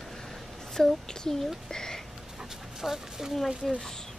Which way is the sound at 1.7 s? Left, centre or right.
Left.